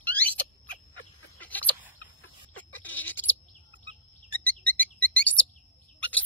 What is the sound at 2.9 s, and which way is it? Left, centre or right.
Goat, centre.